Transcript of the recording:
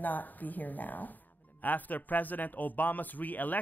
Not be here now. After President Obama's re-election,